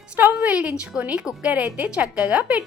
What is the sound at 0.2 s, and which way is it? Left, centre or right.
A woman's voice, centre.